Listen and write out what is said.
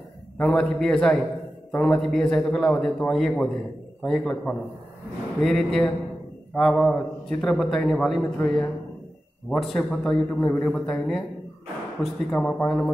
ત્રણમાંથી બે જાય, ત્રણમાંથી બે જાય તો કેટલા વધે? તો અહીં એક વધે, તો અહીં એક લખવાનો. તો એ રીતે આ ચિત્ર બતાવીને વાલી મિત્રોએ વોટ્સએપ અથવા યુટ્યુબનો વિડીયો બતાવીને પુસ્તિકામાં પાના નંબર.